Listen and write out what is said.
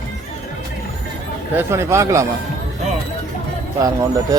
Taste பண்ணி பார்க்கலாமா? பாருங்க, ஒன்றை.